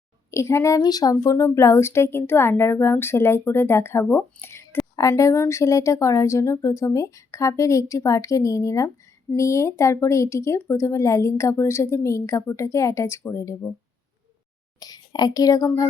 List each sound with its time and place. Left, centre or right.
0.3 s speech: left
0.8 s speech: left
1.1 s a woman's voice: left
4.9 s speech: left
14.8 s a child's voice: left